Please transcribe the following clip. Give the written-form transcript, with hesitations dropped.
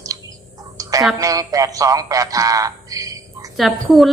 81 82 85 จับคู่